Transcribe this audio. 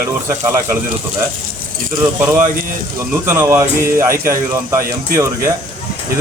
2 ವರ್ಷ ಕಾಲ ಕಳೆದಿರುತ್ತದೆ. ಇದರ ಪರವಾಗಿ ನೂತನವಾಗಿ ಆಯ್ಕೆಯಾಗಿರುವಂಥ MP ಅವರಿಗೆ.